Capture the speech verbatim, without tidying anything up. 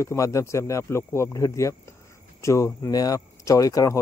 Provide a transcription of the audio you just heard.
के माध्यम से हमने आप लोग को अपडेट दिया जो नया चौड़ीकरण हो।